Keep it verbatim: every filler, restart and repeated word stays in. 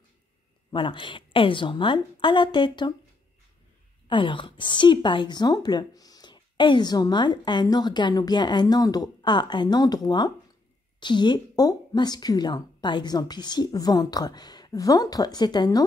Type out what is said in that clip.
Voilà, elles ont mal à la tête. Alors, si par exemple, elles ont mal à un organe ou bien un endroit, à un endroit qui est au masculin. Par exemple, ici, ventre. Ventre, c'est un nom.